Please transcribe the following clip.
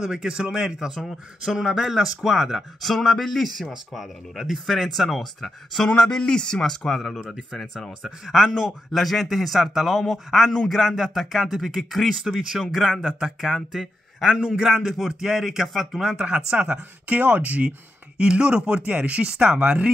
Perché se lo merita, sono una bella squadra, sono una bellissima squadra loro, a differenza nostra. Sono una bellissima squadra loro, a differenza nostra. Hanno la gente che salta l'uomo, hanno un grande attaccante perché Krstovic è un grande attaccante, hanno un grande portiere che ha fatto un'altra cazzata, che oggi il loro portiere ci stava.